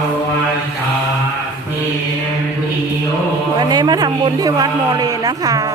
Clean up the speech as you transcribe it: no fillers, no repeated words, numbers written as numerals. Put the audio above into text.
วันนี้มาทำบุญที่วัดโมลีนะคะ